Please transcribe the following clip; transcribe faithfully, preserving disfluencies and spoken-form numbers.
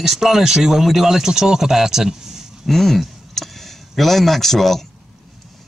Explanatory when we do our little talk about them. Mm. Ghislaine Maxwell.